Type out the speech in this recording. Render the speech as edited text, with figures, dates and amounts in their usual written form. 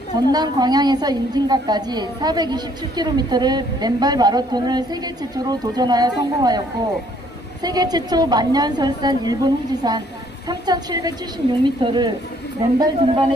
전남 광양에서 임진각까지 427km를 맨발 마라톤을 세계 최초로 도전하여 성공하였고, 세계 최초 만년설산 일본 후지산 3776m를 맨발 등반에